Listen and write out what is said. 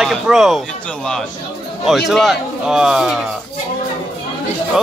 Like a pro. It's a lot. Oh, it's a lot.